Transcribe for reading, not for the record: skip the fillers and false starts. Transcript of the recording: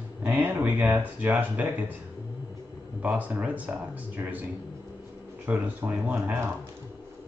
And we got Josh Beckett, the Boston Red Sox jersey. Trojans 21, Hal.